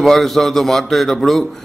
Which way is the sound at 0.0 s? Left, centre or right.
Centre.